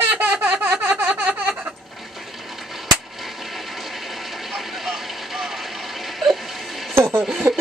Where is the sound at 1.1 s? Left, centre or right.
Right.